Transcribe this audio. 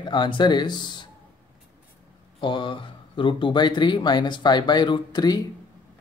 Answer is root 2 by 3 minus 5 by root 3.